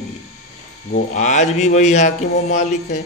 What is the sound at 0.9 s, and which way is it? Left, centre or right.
Speech, left.